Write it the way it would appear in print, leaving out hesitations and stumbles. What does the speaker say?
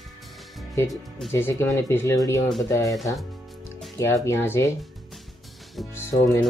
फिर जैसे कि मैंने पिछले वीडियो में बताया था कि आप यहाँ से शो मेनू।